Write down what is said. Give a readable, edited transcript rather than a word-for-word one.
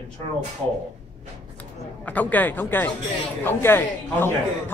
Internal poll. À, thống kê, thống kê, thống kê. Thống kê.